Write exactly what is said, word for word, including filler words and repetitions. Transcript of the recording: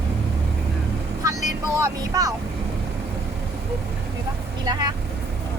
พันเรนโบว์อะมีเปล่า มีปะมีแล้วฮะ